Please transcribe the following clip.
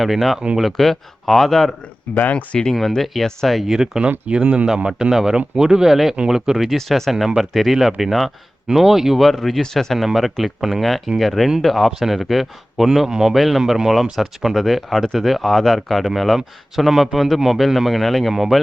அப்படின்னா உங்களுக்கு Aadhaar bank seeding வந்து எஸ்ஸாக இருக்கணும், இருந்திருந்தால் மட்டும்தான் வரும். ஒருவேளை உங்களுக்கு ரிஜிஸ்ட்ரேஷன் நம்பர் தெரியல அப்படின்னா no your registration நம்பரை கிளிக் பண்ணுங்கள். இங்கே ரெண்டு ஆப்ஷன் இருக்குது. ஒன்று மொபைல் நம்பர் மூலம் சர்ச் பண்ணுறது, அடுத்தது ஆதார் கார்டு மூலம். ஸோ நம்ம இப்போ வந்து மொபைல் நம்பர்னால இங்கே மொபைல்